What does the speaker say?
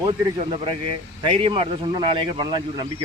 ஓத்திரிச்சு வந்த பிறகு தைரியமாக அடுத்த சொன்னால் 4 ஏக்கர் பண்ணலாம்னு சொல்லி நம்பிக்கை.